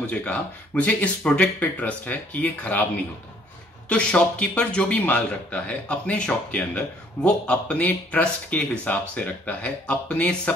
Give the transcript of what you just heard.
मुझे कहा, मुझे इस प्रोडक्ट पे ट्रस्ट है कि ये खराब नहीं होता। तो शॉपकीपर जो भी माल रखता है अपने शॉप के अंदर, वो अपने ट्रस्ट के हिसाब से रखता है, अपने।